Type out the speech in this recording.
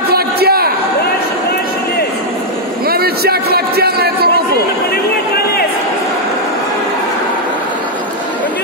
Локтя! Дальше, дальше лезь! На рычаг локтя на эту руку! На болевой полезь!